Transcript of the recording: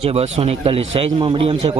છે 241, સાઇઝમાં મીડિયમ છે.